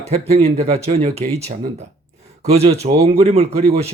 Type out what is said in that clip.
태평인데다 전혀 개의치 않는다. 그저 좋은 그림을 그리고